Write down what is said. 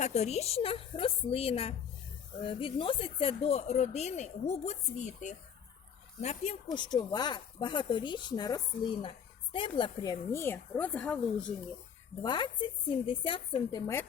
Багаторічна рослина, відноситься до родини губоцвітих. Напівкущова багаторічна рослина, стебла прямі, розгалужені, 20-70 см.